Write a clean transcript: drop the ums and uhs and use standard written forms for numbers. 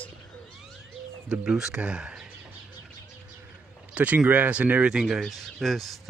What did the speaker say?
The blue sky. Touching grass and everything, guys. That's